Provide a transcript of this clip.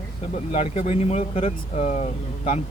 साहेब, लाडक्या बहिणीमुळे खरंच ताण.